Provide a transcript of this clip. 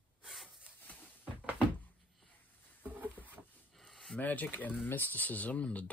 Magic and Mysticism in the